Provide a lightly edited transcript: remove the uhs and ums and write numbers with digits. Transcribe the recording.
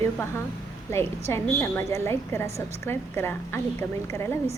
Video पहा, like चॅनलला माझ्या लाईक करा, सबस्क्राईब करा आणि कमेंट करायला विसरू.